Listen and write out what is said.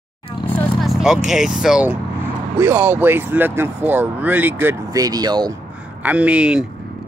So it's not Okay, so we always looking for a really good video. I mean,